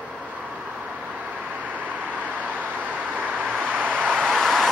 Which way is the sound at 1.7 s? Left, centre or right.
Right.